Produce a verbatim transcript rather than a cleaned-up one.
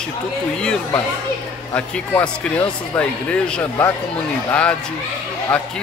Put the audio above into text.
Instituto Irba, aqui com as crianças da igreja, da comunidade, aqui.